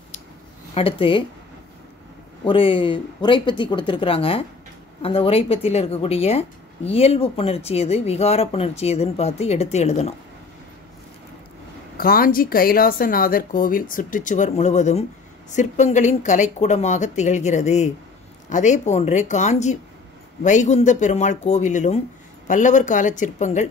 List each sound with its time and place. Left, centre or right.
0.7 s speech: left
2.4 s speech: left
12.0 s speech: left